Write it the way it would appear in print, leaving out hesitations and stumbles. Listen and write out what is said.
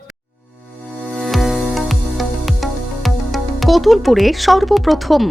কোতুলপুরে সর্বপ্রথম